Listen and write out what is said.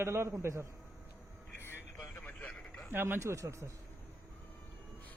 గడ్డల వరకు ఉంటాయి సార్. 8 నుంచి 10 అంటే మంచిది. మంచిగా వచ్చారు సార్.